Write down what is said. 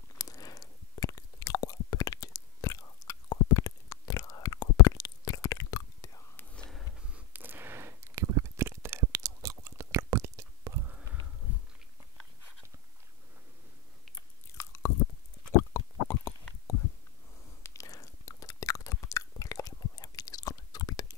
Perché sono qua per registrare, qua per registrare, qua per registrare il tuo video che voi vedrete non so quanto, tra un po' di tempo. Comunque, comunque, comunque, non so di cosa possiamo parlare, ma mi finiscono subito gli.